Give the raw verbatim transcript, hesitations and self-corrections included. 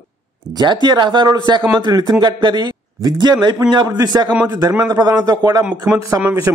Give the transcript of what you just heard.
జాతీయ రహదారుల శాఖ మంత్రి నితిన్ గడ్కరీ, విద్యా నైపుణ్యాభివృద్ధి శాఖ మంత్రి ధర్మేంద్ర ప్రధాన్తో కూడా ముఖ్యమంత్రి సమావేశం.